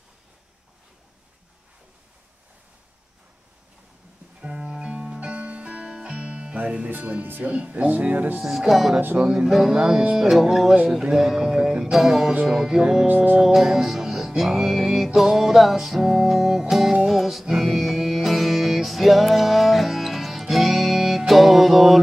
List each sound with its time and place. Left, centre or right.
4.4 s music: centre
6.9 s speech: right
8.5 s music: centre
9.2 s speech: right
9.5 s speech: centre
10.3 s music: centre
10.9 s speech: centre
11.8 s music: centre
12.4 s speech: centre
13.0 s speech: right
13.4 s music: centre